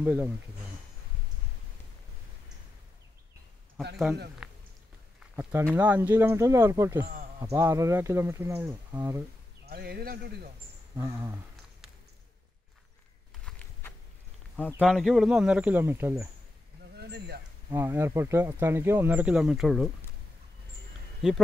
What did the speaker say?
9 kilometre. അത്താണിന്ന് 5 kilometre അല്ലേ airport? അപ്പോൾ 6.5 kilometre ഉണ്ടാവുള്ളൂ. 6. ആ ആ അത്താണിക്ക് ഇവിടുന്ന് 1.5 കിലോമീറ്റർ അല്ലേ? ആ എയർപോർട്ട് അത്താണിക്ക് 1.5 കിലോമീറ്റർ ഉള്ളൂ. ഈ.